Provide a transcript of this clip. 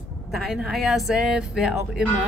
Dein Higher Self, wer auch immer.